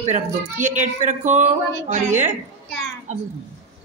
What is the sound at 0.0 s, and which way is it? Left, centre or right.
Speech, right.